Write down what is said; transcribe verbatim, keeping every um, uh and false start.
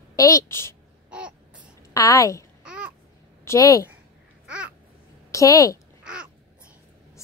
H I J K.